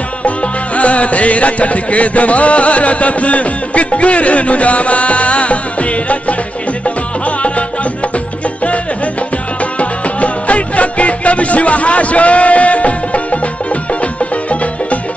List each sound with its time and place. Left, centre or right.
0.7 s music: left
9.8 s music: left